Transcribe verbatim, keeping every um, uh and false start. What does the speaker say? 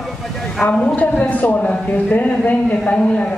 A muchas personas que ustedes ven que están en la